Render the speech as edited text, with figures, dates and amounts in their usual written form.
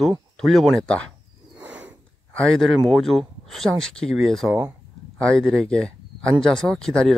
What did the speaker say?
돌려보냈다. 아이들을 모두 수장시키기 위해서 아이들에게 앉아서 기다리라.